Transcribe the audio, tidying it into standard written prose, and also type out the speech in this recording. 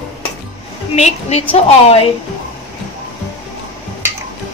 Mix little oil.